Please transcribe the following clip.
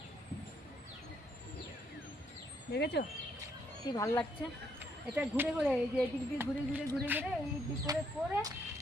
দেখেছো কি ভালো লাগছে? এটা ঘুরে ঘুরে এই যে এদিক দিয়ে ঘুরে ঘুরে ঘুরে ঘুরে এই দিক করে করে।